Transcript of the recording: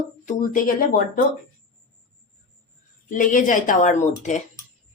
তুলতে গেলে বড্ড লেগে যায় তাওয়ার মধ্যে।